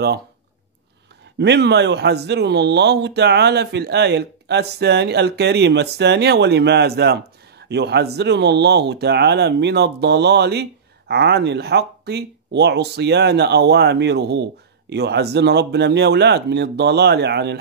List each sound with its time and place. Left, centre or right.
1.4 s speech: right